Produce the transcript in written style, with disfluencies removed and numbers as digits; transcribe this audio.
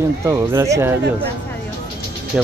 Bien todo, gracias a Dios. Gracias a Dios. Qué